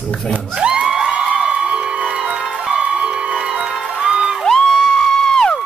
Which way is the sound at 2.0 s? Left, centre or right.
Centre.